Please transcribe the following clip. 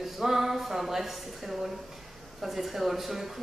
Besoin, enfin bref, c'est très drôle. Enfin, c'est très drôle. Sur le coup,